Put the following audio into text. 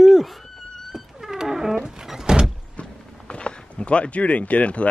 I'm glad you didn't get into that.